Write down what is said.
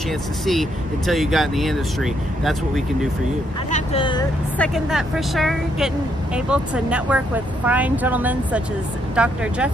Chance to see until you got in the industry. That's what we can do for you. I'd have to second that for sure. Getting able to network with fine gentlemen such as Dr. Jeff.